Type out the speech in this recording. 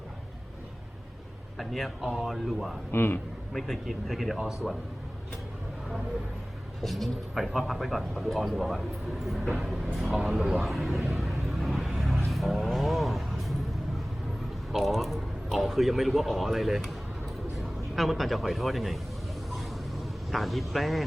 อันเนี้ยอหลัว อืม ไม่เคยกิน เคยกินแต่อส่วน ผมหอยทอดพักไว้ก่อน ขอดูอหลัวก่อนอหลัว อ๋อ อ๋อ อ๋อ คือยังไม่รู้ว่าอ๋ออะไรเลยอ้าวมันต่างจากหอยทอดยังไง ต่างที่แป้ง